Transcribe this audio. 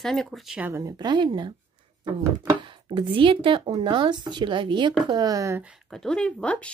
Курчавыми, правильно? Вот. Где-то у нас человек, который вообще